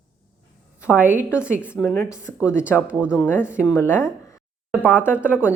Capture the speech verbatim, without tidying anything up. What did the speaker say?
Five to six minutes கொதிச்சா போதுங்க சிம்மில். பாத்திரத்தில் கொஞ்சம்.